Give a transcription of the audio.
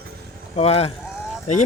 เพราะว่าได้ยิน